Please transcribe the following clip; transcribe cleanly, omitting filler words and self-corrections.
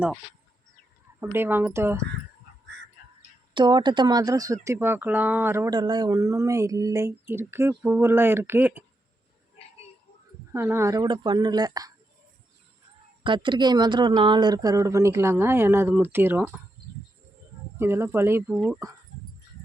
அப்படியே வாங்க, தோட்டத்தை மாத்திரம் சுற்றி பார்க்கலாம். அறுவடைலாம் ஒன்றுமே இல்லை, இருக்குது பூவெல்லாம் இருக்குது, ஆனால் அறுவடை பண்ணலை. கத்திரிக்காய் மாத்திரம் ஒரு 4 இருக்குது, அறுவடை பண்ணிக்கலாங்க, ஏன்னா அது முத்திரும். இதெல்லாம் பழைய பூ.